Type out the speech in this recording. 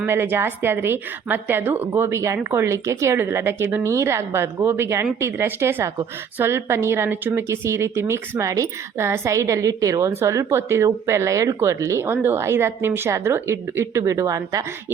ಒಮ್ಮೆಲೆ ಜಾಸ್ತಿ ಆದರೆ ಮತ್ತೆ ಅದು ಗೋಬಿಗೆ ಅಂಟ್ಕೊಳ್ಳಿಕ್ಕೆ ಕೇಳುವುದಿಲ್ಲ. ಅದಕ್ಕೆ ಇದು ನೀರಾಗಬಾರ್ದು, ಗೋಬಿಗೆ ಅಂಟಿದ್ರೆ ಅಷ್ಟೇ ಸಾಕು. ಸ್ವಲ್ಪ ನೀರನ್ನು ಚುಮುಕಿಸಿ ಈ ರೀತಿ ಮಿಕ್ಸ್ ಮಾಡಿ ಸೈಡಲ್ಲಿ ಇಟ್ಟಿರುವ. ಒಂದು ಸ್ವಲ್ಪ ಹೊತ್ತಿದು ಉಪ್ಪೆಲ್ಲ ಎಳ್ಕೊರ್ಲಿ, ಒಂದು 5-10 ನಿಮಿಷ ಆದರೂ ಇಟ್ಟು ಬಿಡುವ ಅಂತ.